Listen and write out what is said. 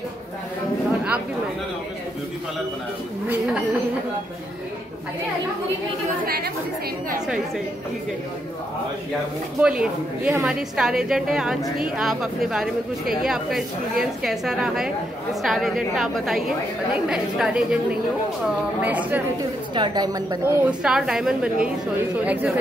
और आप भी मैं ब्यूटी पार्लर बनाया। सही सही, ठीक है। बोलिए, ये हमारी स्टार एजेंट है आज की, आप अपने बारे में कुछ कहिए, आपका एक्सपीरियंस कैसा रहा है स्टार एजेंट का, आप बताइए। नहीं, मैं स्टार एजेंट नहीं हूँ, मैं executive star diamond बन गई। ओ, स्टार डायमंड बन गई, सॉरी सॉरी।